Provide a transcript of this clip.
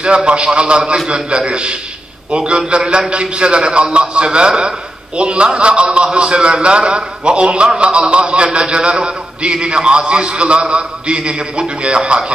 Başkalarını gönderir. O gönderilen kimseleri Allah sever, onlar da Allah'ı severler ve onlar da Allah Celle Celaluhu dinini aziz kılar, dinini bu dünyaya hakim.